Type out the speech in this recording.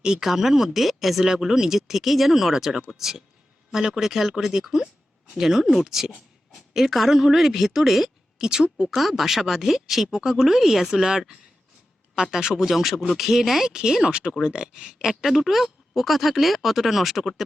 এই গামলার মধ্যে অ্যাজোলাগুলো নিজের থেকেই যেন নড়াচড়া করছে। ভালো করে খেয়াল করে দেখুন যেন নড়ছে। এর কারণ হলো এর ভেতরে কিছু পোকা বাসা বাঁধে, সেই পোকাগুলো এই অ্যাজোলার পাতা সবুজ অংশগুলো খেয়ে নেয়, খেয়ে নষ্ট করে দেয়। একটা দুটো পোকা থাকলে অতটা নষ্ট করতে